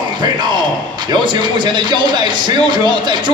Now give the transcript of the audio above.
有请目前的腰带持有者在中。